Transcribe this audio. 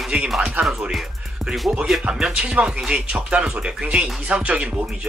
굉장히 많다는 소리예요. 그리고 거기에 반면 체지방은 굉장히 적다는 소리야. 굉장히 이상적인 몸이죠.